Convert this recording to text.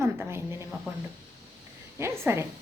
అంతమైంది నిమ్మపండు. సరే.